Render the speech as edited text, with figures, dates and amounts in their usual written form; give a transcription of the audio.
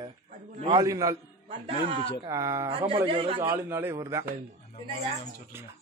ஆளினால் main picture. அகமலைக்கு ஆளினாலே இவர் தான்.